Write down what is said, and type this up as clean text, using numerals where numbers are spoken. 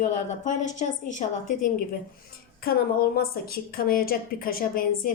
Videolarda paylaşacağız. İnşallah dediğim gibi kanama olmazsa, ki kanayacak bir kaşa benzemiyor.